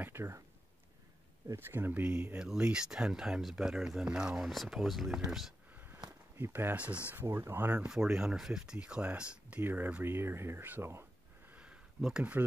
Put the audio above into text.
It's going to be at least 10 times better than now, and supposedly he passes 140, 150 class deer every year here. So looking for